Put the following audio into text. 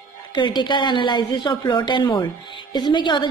Critical analysis of plot and mold. इसमें क्या होता है?